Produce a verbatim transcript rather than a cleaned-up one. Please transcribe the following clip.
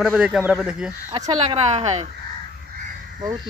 Camera पे देखिए, camera पे देखिए। अच्छा लग रहा है बहुत।